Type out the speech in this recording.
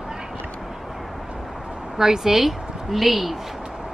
Rosie, leave.